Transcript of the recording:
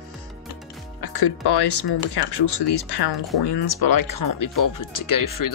I could buy smaller capsules for these pound coins, but I can't be bothered to go through